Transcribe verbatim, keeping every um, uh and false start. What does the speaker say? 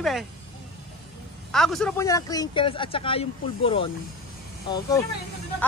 Ah, gusto na po niya ng crinkles at saka yung pulburon. Oh, go.